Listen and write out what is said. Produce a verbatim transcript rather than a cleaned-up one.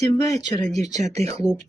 Всім вечора, дівчата й хлопці.